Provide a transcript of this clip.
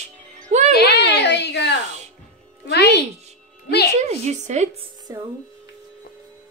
There we go. Right. You should have just said so.